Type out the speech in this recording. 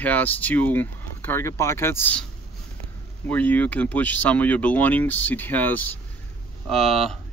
It has two cargo pockets where you can put some of your belongings. It has